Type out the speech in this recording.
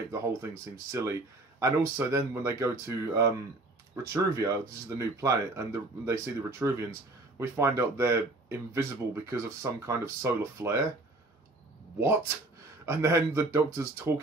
The whole thing seems silly. And also then when they go to Retruvia, this is the new planet, and they see the Retruvians, we find out they're invisible because of some kind of solar flare. What? And then the Doctor's talking